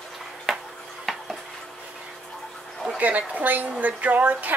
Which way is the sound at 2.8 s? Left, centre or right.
Right.